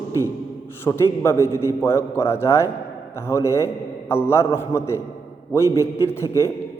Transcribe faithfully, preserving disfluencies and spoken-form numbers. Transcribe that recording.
সঠিকভাবে যদি প্রয়োগ করা যায়, তাহলে আল্লাহর রহমতে ওই ব্যক্তির থেকে।